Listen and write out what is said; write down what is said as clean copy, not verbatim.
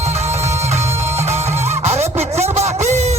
अरे, पिक्चर बाकी.